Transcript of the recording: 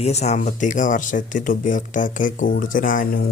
പുതിയ സാമ്പത്തിക വർഷത്തിൽ ഉപഭോക്താക്കൾക്ക് കൂടുതൽ.